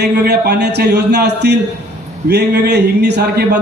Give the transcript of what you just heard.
वेगवेगळ्या पाण्याच्या योजना असतील, वेगवेगळे हिंगणीसारखे.